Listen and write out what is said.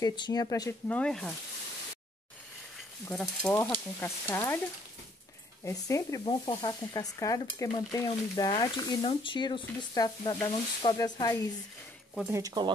Etiquetinha pra gente não errar. Agora forra com cascalho. É sempre bom forrar com cascalho porque mantém a umidade e não tira o substrato, não descobre as raízes quando a gente coloca.